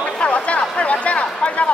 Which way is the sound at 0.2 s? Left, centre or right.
Left.